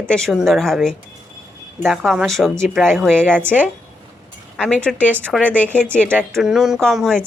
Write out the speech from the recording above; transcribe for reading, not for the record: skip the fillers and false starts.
খেতে সুন্দর হবে। দেখো আমার সবজি প্রায় হয়ে গেছে। আমি একটু টেস্ট করে দেখেছি, এটা একটু নুন কম হয়েছে।